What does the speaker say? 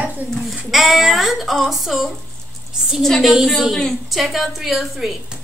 And also, Sing Check out amazing. 303. Check out 303.